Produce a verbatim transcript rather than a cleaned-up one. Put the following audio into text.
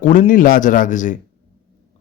કુળની લાજ રાખજે.